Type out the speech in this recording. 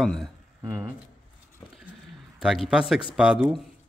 Tak, i pasek spadł.